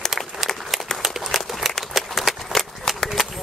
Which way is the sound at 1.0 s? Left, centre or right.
Centre.